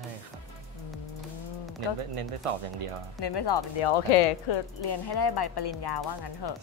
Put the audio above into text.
ช่ครับ อืม เน้นไปสอบอย่างเดียวครับ เน้นไปสอบอย่างเดียวโอเค คือเรียนให้ได้ใบปริญญาว่างั้นเถอะ